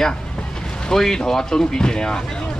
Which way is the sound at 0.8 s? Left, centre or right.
Centre.